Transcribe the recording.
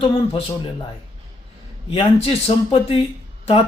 म्हणून फसवलेलं आहे. यांची संपत्ती.